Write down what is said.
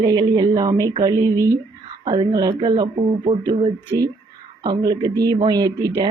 சிலைகள் எல்லாமே கழுவி அதுங்களுக்கெல்லாம் பூ பொட்டு வச்சு அவங்களுக்கு தீபம் ஏற்றிட்டேன்.